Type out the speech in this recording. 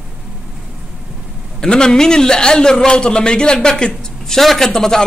إنما مين اللي قال للراوتر لما يجي لك packet في شبكة انت ما تعرفش؟